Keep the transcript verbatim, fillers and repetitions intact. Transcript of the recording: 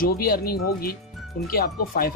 जो भी अर्निंग होगी उनके आपको फाइव।